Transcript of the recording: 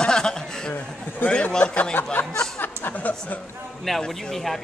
Very welcoming bunch. So. Now, would you be happy?